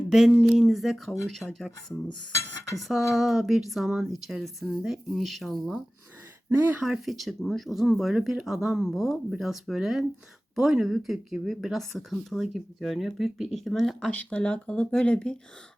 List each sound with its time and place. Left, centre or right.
0.6 s speech: centre
6.5 s speech: right
6.8 s speech: centre
14.1 s speech: centre